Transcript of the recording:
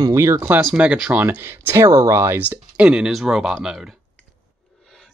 Leader Class Megatron, Terrorized, and in his robot mode.